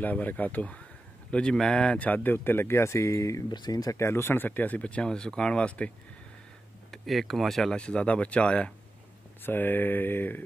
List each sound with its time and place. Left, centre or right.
0.0 s speech: left
3.5 s speech: left
3.9 s speech: left; by 5.9 s centre
6.9 s speech: centre
9.4 s speech: left